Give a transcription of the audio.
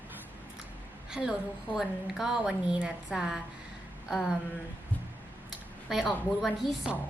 ฮัลโหลทุกคนก็วันนี้นะจะ ไปออกบูธวันที่